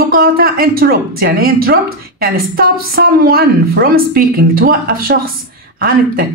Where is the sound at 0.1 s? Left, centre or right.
Right.